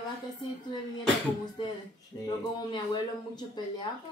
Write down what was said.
Que sí estuve viviendo con ustedes. Sí. Pero como mi abuelo mucho peleaba.